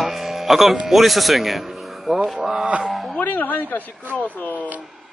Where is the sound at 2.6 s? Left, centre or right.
Right.